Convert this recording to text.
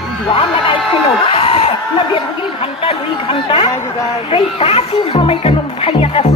दुआर लगाइ ठेनो। कतना बेर होगिल, घंटा 2 घंटा। तै का चीज हो मै कनु भैया का।